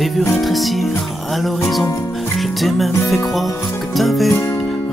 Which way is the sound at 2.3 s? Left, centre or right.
Centre.